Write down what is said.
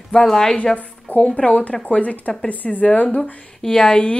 Vai lá e já compra outra coisa que tá precisando, e aí